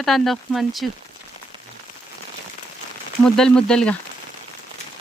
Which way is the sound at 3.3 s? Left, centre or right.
Centre.